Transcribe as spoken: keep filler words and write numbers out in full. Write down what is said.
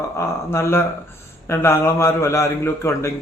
ആ, നല്ല രണ്ടാങ്ങളമാരും അല്ല ആരെങ്കിലും ഒക്കെ ഉണ്ടെങ്കിൽ.